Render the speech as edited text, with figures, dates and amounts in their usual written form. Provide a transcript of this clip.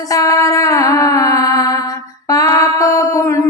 तारा. पाप.